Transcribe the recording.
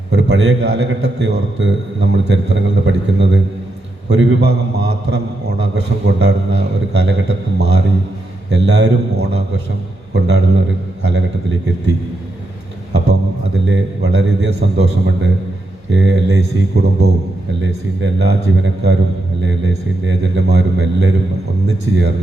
ഒരു പഴയ കാലഘട്ടത്തെ ഓർത്ത് നമ്മൾ ചരിത്രങ്ങളിൽ പഠിക്കുന്നത്, ഒരു വിഭാഗം മാത്രം ഓണാഘോഷം കൊണ്ടാടുന്ന ഒരു കാലഘട്ടത്തിൽ മാറി എല്ലാവരും ഓണാഘോഷം കൊണ്ടാടുന്ന ഒരു കാലഘട്ടത്തിലേക്ക് എത്തി. അപ്പം അതിൽ വളരെയധികം സന്തോഷമുണ്ട്. എൽഐസി കുടുംബവും എൽഐസിന്റെ എല്ലാ ജീവനക്കാരും അല്ലെ എൽഐസിന്റെ ഏജൻറ്റുമാരും എല്ലാവരും ഒന്നിച്ചു ചേർന്ന്.